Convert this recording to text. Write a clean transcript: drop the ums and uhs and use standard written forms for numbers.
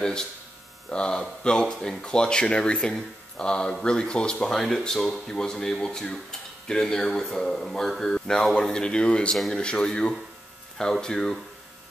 His belt and clutch and everything really close behind it, so he wasn't able to get in there with a marker. Now what I'm going to do is I'm going to show you how to